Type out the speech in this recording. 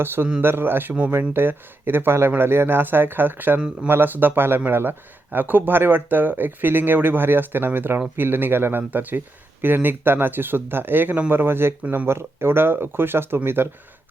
सुंदर अशी मुमेंट इथे पाहायला मिळाली आणि असा एक हा क्षण मला सुद्धा पाहायला मिळाला. खूप भारी वाटतं. एक फिलिंग एवढी भारी असते ना मित्रांनो, पिल्लं निघाल्यानंतरची, पिल्लं निघतानाची सुद्धा एक नंबर म्हणजे एक नंबर. एवढा खुश असतो मी तर.